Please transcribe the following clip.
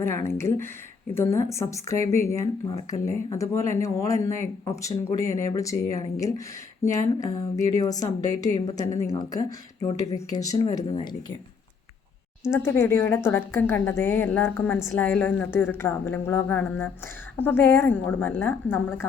ആണെങ്കിൽ ഇതൊന്ന് സബ്സ്ക്രൈബ് ചെയ്യാൻ മറക്കല്ലേ. അതുപോലെ തന്നെ ഓൾ എന്ന ഓപ്ഷൻ കൂടി എനേബിൾ ചെയ്യുകയാണെങ്കിൽ ഞാൻ വീഡിയോസ് അപ്ഡേറ്റ് ചെയ്യുമ്പോൾ തന്നെ നിങ്ങൾക്ക് നോട്ടിഫിക്കേഷൻ വരുന്നതായിരിക്കും. ഇന്നത്തെ വീഡിയോയുടെ തുടക്കം കണ്ടതേ എല്ലാവർക്കും മനസ്സിലായല്ലോ ഇന്നത്തെ ഒരു ട്രാവലിംഗ് വ്ളോഗാണെന്ന്. അപ്പോൾ വേറെ എങ്ങോട്ടുമല്ല, നമ്മൾ.